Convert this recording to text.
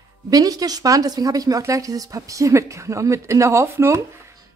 Bin ich gespannt, deswegen habe ich mir auch gleich dieses Papier mitgenommen, in der Hoffnung,